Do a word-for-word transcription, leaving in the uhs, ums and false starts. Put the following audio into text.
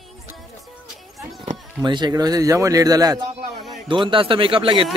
मनीषा इकडे, तिच्यामुळे लेट झाला आज. दोन तास तर मेकअपला घेतले.